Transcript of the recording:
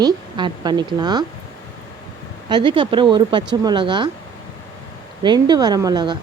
Add பண்ணிக்கலாம். அதுக்கப்புறம் ஒரு பச்சை மிளகா, 2 வரமிளகா.